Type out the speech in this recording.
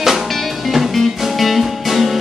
(no speech)